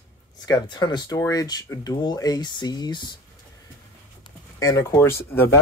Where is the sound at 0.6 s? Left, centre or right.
Left.